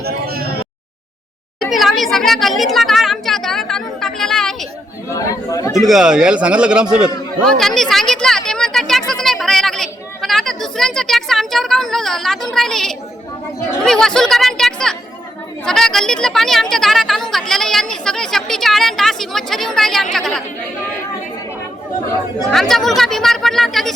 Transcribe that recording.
लावली, सगळ्या गल्लीतला गाळ आमच्या दारात आणून टाकलेला आहे. तुम्ही का यायला सांगितलं ग्रामसभेत? हो, त्यांनी सांगितलं. ते म्हणतात टॅक्सच नाही भरायला लागले. पण आता दुसऱ्यांचा टॅक्स आमच्यावर काऊन लादून राहिले हे? तुम्ही वसूल करा टॅक्स. सगळ्या गल्लीतलं पाणी आमच्या दारात आणून घातलेलं आहे यांनी. सगळे शेपटीच्या आळ्या, डास, मच्छर येऊन राहिले आमच्या घरात. आमचा मुलगा बिमार पडला त्या दिवशी.